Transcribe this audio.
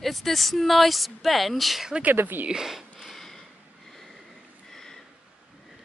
It's this nice bench. Look at the view.